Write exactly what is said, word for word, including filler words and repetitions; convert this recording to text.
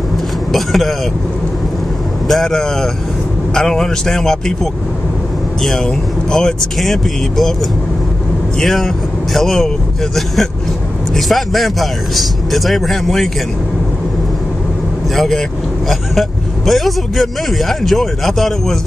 But uh, that, uh, I don't understand why people, you know, oh, it's campy, blah, blah. Yeah, hello. He's fighting vampires. It's Abraham Lincoln. Okay. But it was a good movie. I enjoyed it. I thought it was.